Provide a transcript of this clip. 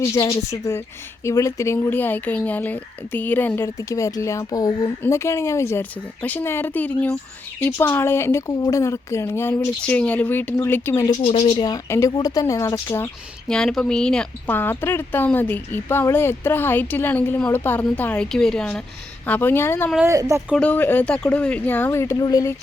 വിചാരിച്ചത് ഇവളിത്തിരിയും കൂടി ആയിക്കഴിഞ്ഞാൽ തീരെ എന്റെ അടുത്തേക്ക് വരില്ല, പോകും എന്നൊക്കെയാണ് ഞാൻ വിചാരിച്ചത്. പക്ഷെ നേരെ തിരിഞ്ഞു. ഇപ്പോൾ ആളെ എന്റെ കൂടെ നടക്കുകയാണ്. ഞാൻ വിളിച്ചു കഴിഞ്ഞാൽ വീട്ടിന്റെ ഉള്ളിലേക്കും എന്റെ കൂടെ വരിക, എന്റെ കൂടെ തന്നെ നടക്കുക. ഞാനിപ്പോൾ മീൻ പാത്രം എടുത്താൽ മതി, ഇപ്പോൾ അവൾ എത്ര ഹൈറ്റിലാണെങ്കിലും അവൾ പറന്ന് താഴേക്ക് വരികയാണ്. അപ്പോൾ ഞാൻ നമ്മൾ തക്കുടു ഞാൻ വീട്ടിന്റെ ഉള്ളിൽ.